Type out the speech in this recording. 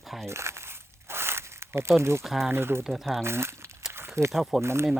ไผ่ พอต้นยูคาเนี่ยดูตัวทาง คือถ้าฝนมันไม่มา